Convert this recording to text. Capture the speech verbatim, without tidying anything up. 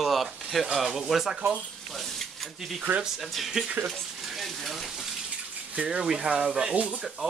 Uh, uh, what, what is that called? What? M T V Cribs? M T V Cribs. Here we have, uh, oh, look at all.